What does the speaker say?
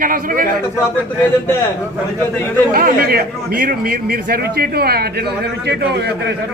అనవసరం కదా. ప్రభుత్వం ఏదంటే ఇదే. మీరు సర్వీస్ చేయటం, అటెండర్ సర్వీస్ చేయటం, ఇద్దరు.